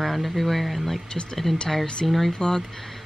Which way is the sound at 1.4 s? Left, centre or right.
Centre.